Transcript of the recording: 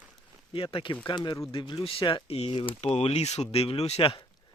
Я так і в камеру дивлюся, і по лісу дивлюся.